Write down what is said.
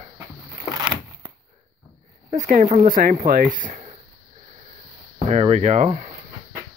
This came from the same place. There we go.